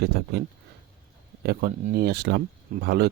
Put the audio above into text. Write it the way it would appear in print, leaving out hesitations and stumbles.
থাকবেন। এখন নিয়ে আসলাম ভালো।